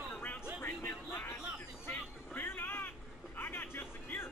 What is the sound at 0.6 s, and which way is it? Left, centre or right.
Music, left.